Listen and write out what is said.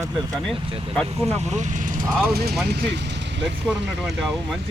కానీ కట్టుకున్నప్పుడు ఆవుని మంచి లెగ్ స్కోర్ ఉన్నటువంటి ఆవు మంచి.